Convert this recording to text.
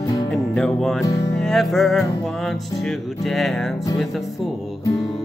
And no one ever wants to dance with a fool who